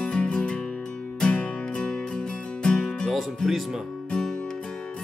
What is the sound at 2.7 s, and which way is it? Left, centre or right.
Music, centre.